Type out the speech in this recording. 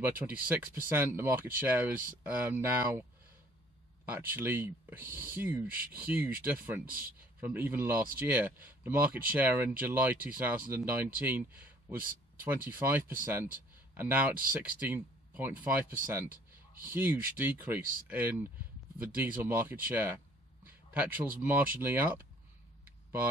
By 26%. The market share is now actually a huge, huge difference from even last year. The market share in July 2019 was 25%, and now it's 16.5%. Huge decrease in the diesel market share. Petrol's marginally up by